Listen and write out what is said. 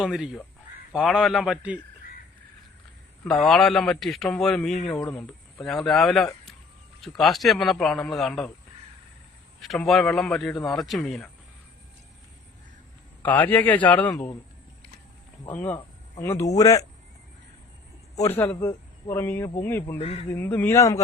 വന്നിരിക്കുക. പാടമെല്ലാം പറ്റി ഉണ്ടാ, പാടമെല്ലാം പറ്റി ഇഷ്ടംപോലെ മീൻ ഇങ്ങനെ ഓടുന്നുണ്ട്. അപ്പം ഞങ്ങൾ രാവിലെ കാസ്റ്റ് ചെയ്യാൻ വന്നപ്പോഴാണ് നമ്മൾ കണ്ടത്, ഇഷ്ടംപോലെ വെള്ളം പറ്റിയിട്ട് നിറച്ച് മീനാണ്. കാര്യമൊക്കെ ചാടുന്നെന്ന് തോന്നുന്നു. അങ്ങ് ദൂരെ ഒരു സ്ഥലത്ത് കുറെ മീൻ പൊങ്ങിയിപ്പുണ്ട്. എന്ത് മീനാ നമുക്ക്.